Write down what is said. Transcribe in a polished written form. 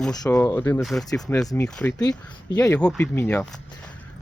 Тому що один із гравців не зміг прийти, я його підміняв.